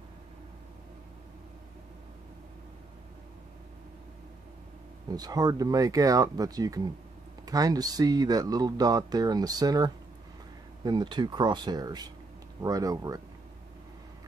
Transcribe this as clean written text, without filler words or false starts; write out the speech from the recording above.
It's hard to make out, but you can kind of see that little dot there in the center, then the two crosshairs right over it.